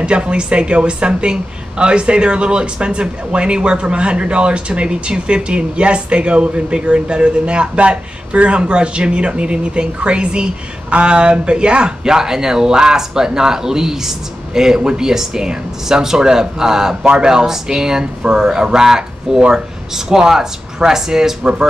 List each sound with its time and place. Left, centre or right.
0.0 s speech: right